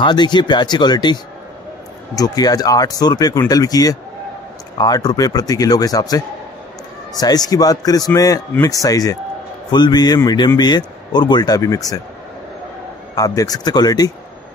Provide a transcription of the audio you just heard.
हाँ देखिए प्याज की क्वालिटी जो कि आज 800 रुपये क्विंटल बिकी है, 8 रुपये प्रति किलो के हिसाब से। साइज़ की बात करें इसमें मिक्स साइज़ है, फुल भी है, मीडियम भी है और गोल्टा भी मिक्स है। आप देख सकते हैं क्वालिटी।